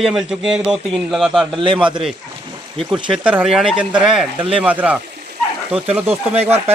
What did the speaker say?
ये मिल चुकी हैं 1 2 3 लगातार डल्ले माजरे। ये कुरुक्षेत्र हरियाणा के अंदर है डल्ले माजरा। तो चलो दोस्तों मैं एक बार।